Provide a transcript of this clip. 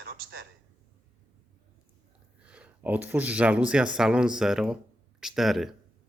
04. Otwórz żaluzja salon 04.